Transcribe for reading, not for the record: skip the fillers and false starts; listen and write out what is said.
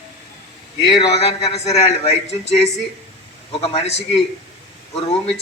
ఏ రోగానికైనా సరే వాళ్ళు వైద్యం చేసి ఒక మనిషికి ఒక రూమ్.